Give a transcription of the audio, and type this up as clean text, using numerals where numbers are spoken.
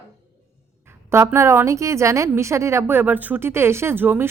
তো আপনারা অনেকেই জানেন মিশারির আব্বু এবার ছুটিতে এসে জমি